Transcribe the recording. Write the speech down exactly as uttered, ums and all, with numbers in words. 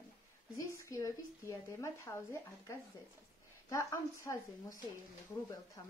მზის სხივების დიადემა თავზე ადგას ზეცას და ამ ცაზე მოსეირნე ღრუბელთა.